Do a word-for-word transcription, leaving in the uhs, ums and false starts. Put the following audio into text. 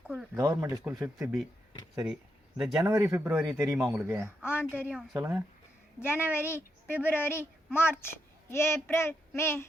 Government school fifth B. சரி, இந்த ஜனவரி பிப்ரவரி தெரியுமா உங்களுக்கு? ஆ, தெரியும். சொல்லுங்கள். ஜனவரி, பிப்ரவரி, March, April, May.